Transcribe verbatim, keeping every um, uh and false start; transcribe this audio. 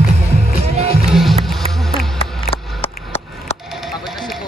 Pagod na si.